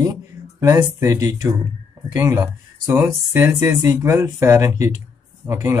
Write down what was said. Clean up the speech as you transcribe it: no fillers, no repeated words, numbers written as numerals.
Plus 32. ஓகேங்களா? So Celsius equal Fahrenheit. ஓகேங்களா?